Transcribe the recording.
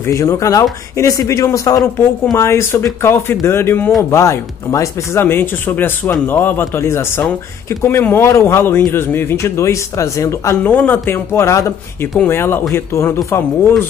Vídeo no canal, e nesse vídeo vamos falar um pouco mais sobre Call of Duty Mobile, ou mais precisamente sobre a sua nova atualização que comemora o Halloween de 2022, trazendo a nona temporada e com ela o retorno do famoso